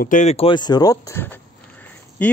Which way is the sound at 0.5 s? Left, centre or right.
Left.